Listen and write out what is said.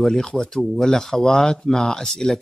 والإخوة والأخوات مع أسئلة.